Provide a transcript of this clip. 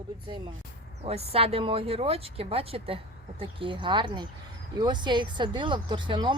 Будуть займати. Ось садимо огірочки, бачите, отакий гарний. І ось я їх садила в торфяному.